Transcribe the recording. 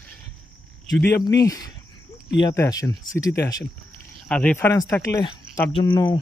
যদি আপনি ইয়াতে আসেন, সিটিতে আসেন, আর রেফারেন্স থাকলে তার জন্য।